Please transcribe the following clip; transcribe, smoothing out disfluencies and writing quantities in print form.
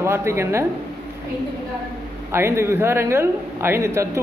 வார்த்தைக்கு என்ன? 5 விகாரங்கள், 5 தத்துவ.